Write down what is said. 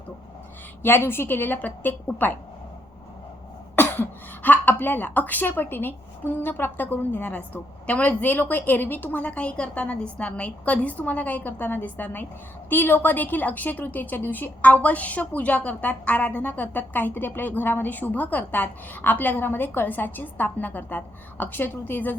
या दिवशी केलेला प्रत्येक उपाय हा आपल्याला अक्षयपटीने पुण्य प्राप्त करून देणार असतो. त्यामुळे जे लोक एरवी तुम्हाला काही करताना दिसणार नाहीत, कधीच तुम्हाला काही करताना दिसणार नाहीत, ती लोक देखील अक्षय तृतीयेच्या दिवशी अवश्य पूजा करतात, आराधना करतात, काहीतरी आपल्या घरामध्ये शुभ करतात, आपल्या घरामध्ये कळसाची स्थापना करतात. अक्षय तृतीयेचं.